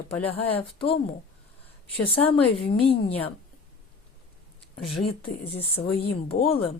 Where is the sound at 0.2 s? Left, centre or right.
Left.